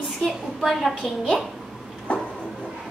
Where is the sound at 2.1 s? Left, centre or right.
Left.